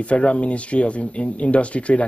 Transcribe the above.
Federal Ministry of Industry, Trade and